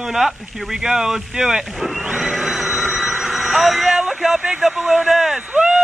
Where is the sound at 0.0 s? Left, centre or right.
Centre.